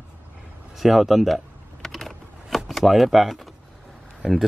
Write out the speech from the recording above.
See how I've done that? Slide it back, and